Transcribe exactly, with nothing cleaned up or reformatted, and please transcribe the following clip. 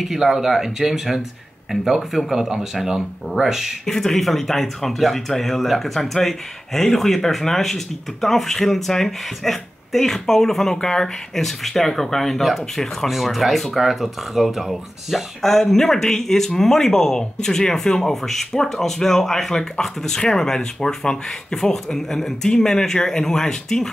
Niki Lauda en James Hunt. En welke film kan het anders zijn dan Rush? Ik vind de rivaliteit gewoon tussen Ja. die twee heel leuk. Ja. Het zijn twee hele goede personages die totaal verschillend zijn. Het is echt tegenpolen van elkaar en ze versterken elkaar in dat Ja. Ze opzicht gewoon heel erg goed. drijven elkaar tot grote hoogtes. Ja. Eh, nummer drie is Moneyball. Niet zozeer een film over sport als wel eigenlijk achter de schermen bij de sport. Van je volgt een, een, een teammanager en hoe hij zijn team gaat.